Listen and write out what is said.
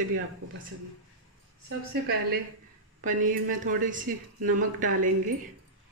भी आपको पसंद हो। सबसे पहले पनीर में थोड़ी सी नमक डालेंगे।